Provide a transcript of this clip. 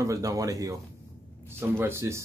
Of us don't want to heal. Some of us just